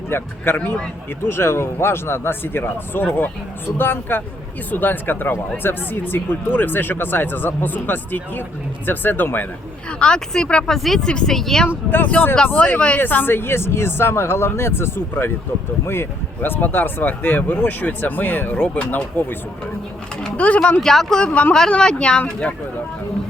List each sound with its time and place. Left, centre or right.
0.1 s speech: left
1.3 s speech: left
10.0 s speech: centre
10.8 s speech: centre
11.0 s speech: centre
12.0 s speech: left
13.0 s speech: left
20.8 s speech: centre